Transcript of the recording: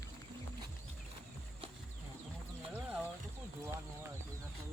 મોટું મોટું નેરો, હવે તો શું જોવાનું હોય?